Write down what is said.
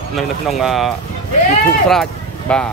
នៅក្នុង YouTube ស្រេចបាទ។